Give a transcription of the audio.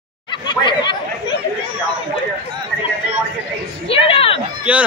Get him! Get